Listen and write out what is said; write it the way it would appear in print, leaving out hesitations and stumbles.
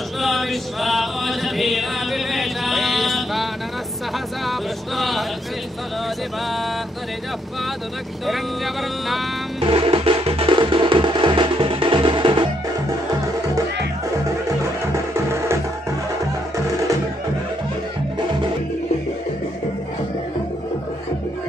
వైశ్వానరః సహసా హిరణ్యవర్ణాం.